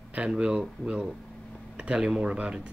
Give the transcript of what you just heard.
And we'll tell you more about it.